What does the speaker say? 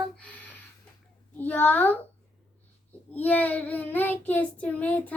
Yol yerine kestirmeyi.